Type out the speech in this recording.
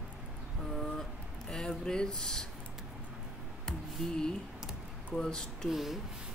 Average b equals to.